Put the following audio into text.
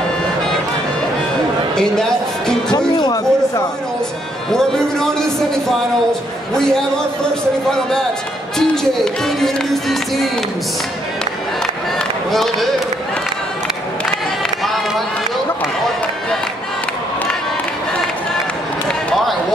And that concludes the quarterfinals. We're moving on to the semifinals. We have our first semifinal match. TJ, can you introduce these teams? Will do. On the right field. All right.